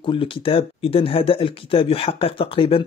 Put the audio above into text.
كل كتاب. إذا هذا الكتاب يحقق تقريبا.